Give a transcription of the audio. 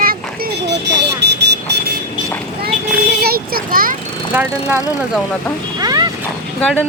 लागते बोटाला. गार्डनला जायचं का? गार्डनला आलो ना जाऊन आता. आ? गार्डन.